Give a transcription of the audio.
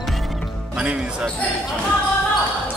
My name is Akinele John.